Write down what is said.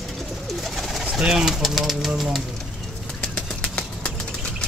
Stay on it for a little longer.